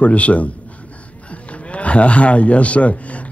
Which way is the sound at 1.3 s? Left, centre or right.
Left.